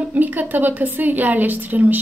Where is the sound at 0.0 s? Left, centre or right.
Right.